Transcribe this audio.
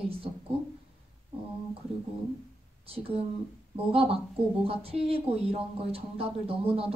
있었고, 그리고 지금 뭐가 맞고 뭐가 틀리고 이런 걸 정답을 너무나도